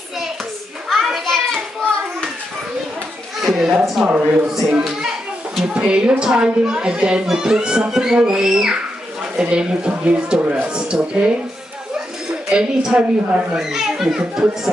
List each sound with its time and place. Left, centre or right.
1.2 s children playing: centre
3.7 s a child's voice: centre
4.1 s speech: right
4.5 s a child's voice: centre; by 11.3 s right
12.4 s a woman's voice: centre
13.6 s a woman's voice: centre